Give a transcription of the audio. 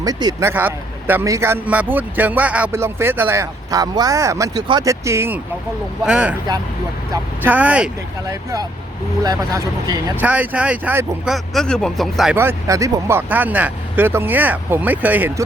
ไม่ติดนะครับ แต่มีการมาพูดเชิงว่าเอาไปลงเฟซอะไรอะถามว่ามันคือข้อเท็จจริง เราก็ลงว่า เออ มีการตรวจจับ ใช่ เด็กอะไรเพื่อดูแลประชาชนโอเคงั้น ใช่ใช่ใช่ผมก็คือผมสงสัยเพราะอย่างที่ผมบอกท่านน่ะคือตรงเนี้ยผมไม่เคยเห็นชุด